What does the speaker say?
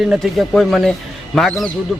નથી કે કોઈ મને માગણું જુદું.